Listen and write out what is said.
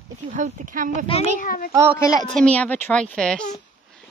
If you hold the camera for me. Oh, okay, let Timmy have a try first.